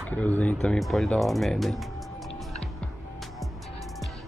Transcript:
Querosene também pode dar uma merda, hein?